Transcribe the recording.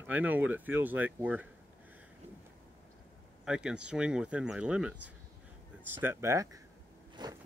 I know what it feels like where I can swing within my limits and step back.